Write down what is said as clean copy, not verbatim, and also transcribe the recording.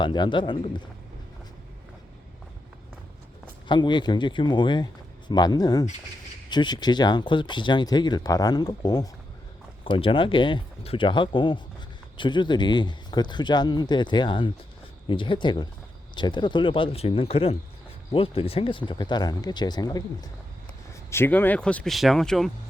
반대한다라는 겁니다. 한국의 경제 규모에 맞는 주식시장, 코스피 시장이 되기를 바라는 거고, 건전하게 투자하고 주주들이 그 투자한 데 대한 이제 혜택을 제대로 돌려받을 수 있는 그런 모습들이 생겼으면 좋겠다라는 게 제 생각입니다. 지금의 코스피 시장은 좀